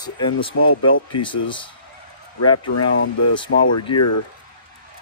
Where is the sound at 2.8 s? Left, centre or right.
Left.